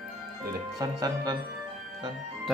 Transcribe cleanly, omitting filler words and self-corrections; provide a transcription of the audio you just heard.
Udah, san san san san.